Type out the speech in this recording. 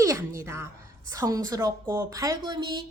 합니다. 성스럽고 밝음이.